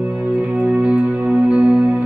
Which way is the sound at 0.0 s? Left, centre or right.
Right.